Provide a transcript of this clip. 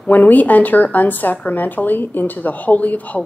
When we enter unsacramentally into the Holy of